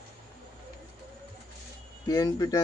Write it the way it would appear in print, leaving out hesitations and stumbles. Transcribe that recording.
PNP.